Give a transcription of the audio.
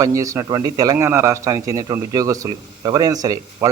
పనిచేసినటువంటి తెలంగాణ రాష్ట్రానికి చెందినటువంటి ఉద్యోగస్తులు ఎవరైనా సరే వాళ్ళ.